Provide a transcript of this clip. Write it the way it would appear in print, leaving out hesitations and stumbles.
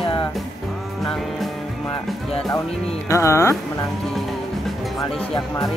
Ya menang ya tahun ini. Menang di Malaysia kemarin.